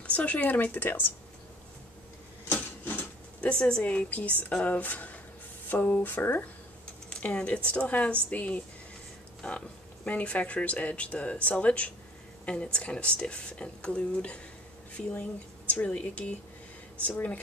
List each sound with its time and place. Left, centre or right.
0.0 s speech: left
2.5 s speech: left